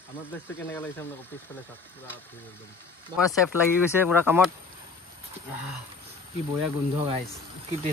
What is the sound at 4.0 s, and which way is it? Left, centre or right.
Speech, centre.